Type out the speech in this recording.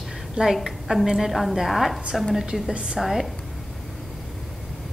Like a minute on that. So I'm gonna do this side.